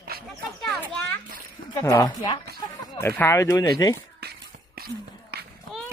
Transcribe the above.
แล้วกระจอกยักษ์ เหรอ ไหนพาไปดูหน่อยสิ